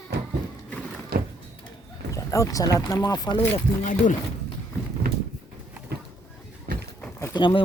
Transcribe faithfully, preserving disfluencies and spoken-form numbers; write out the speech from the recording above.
Shout out sa lahat ng mga follower at mga idol. At tingnan mo yung